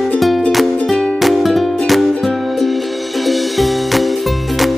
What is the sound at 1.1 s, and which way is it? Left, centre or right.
Music, centre.